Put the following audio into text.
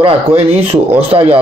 Koje nisu ostavljali.